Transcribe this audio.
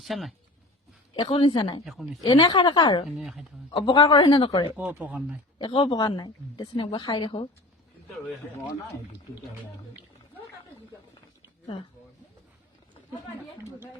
নিচা নাই। একো নিচা নাই? একো নিচা। এনে খাই থকা আৰু? এনে খাই থকা। অপকাৰ কৰে নে নকৰে? একো অপকাৰ নাই। একো অপকাৰ নাই। দেচোন একবাৰ খাই দেখো। অ।